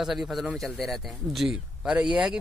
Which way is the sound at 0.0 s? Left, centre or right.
Centre.